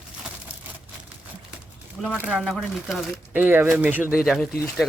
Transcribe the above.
ওগুলো আমার একটা রান্নাঘরে নিতে হবে। এই আমি মেশো দেখেছি 130 টাকা।